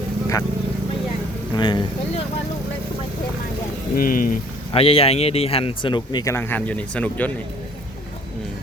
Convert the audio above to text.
ผัก ไม่ใหญ่ เออ ไปเลือกว่าลูกเล็กทำไมเทมาใหญ่ เอาใหญ่ๆอย่างงี้ดีหั่นสนุกนี่กำลังหั่นอยู่นี่สนุกจนนี่